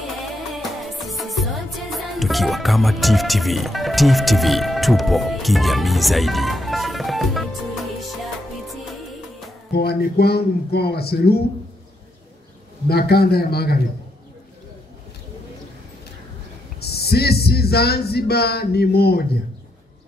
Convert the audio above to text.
Tukiwa kama Tifu TV. Tifu TV tupo kijamii zaidi. Mkoani kwangu, mkoa wa Selous na kanda ya Magharibi. Sisi Zanzibar ni moja.